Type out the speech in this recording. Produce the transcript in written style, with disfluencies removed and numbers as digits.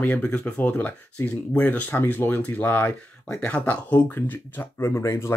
In, because before they were like seeing where does Sami's loyalties lie? Like they had that hug and Roman Reigns was like,